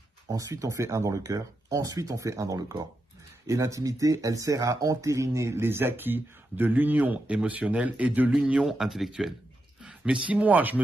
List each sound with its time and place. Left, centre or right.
0.3 s speech: centre